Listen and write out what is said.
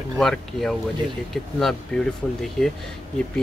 Work किया हुआ है। देखिए कितना ब्यूटीफुल, देखिए ये।